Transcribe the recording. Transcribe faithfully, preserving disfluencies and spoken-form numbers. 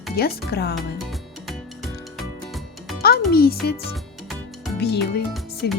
Яскраве. А місяць білий, світлий.